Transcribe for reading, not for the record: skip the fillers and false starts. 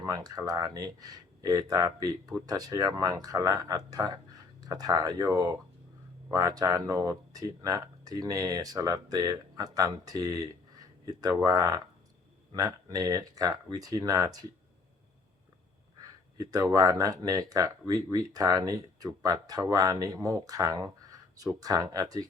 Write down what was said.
Jayamaṅgalāni. Etāpi buddhajayamaṅgalaaṭṭhagāthā, yo vācano dinadine sarate matandī, hitvānanekavividhāni cupaddavāni, mokkhaṃ sukhaṃ